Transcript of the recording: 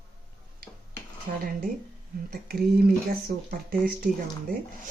చూడండి, అంత క్రీమీగా సూపర్ టేస్టీగా ఉంది.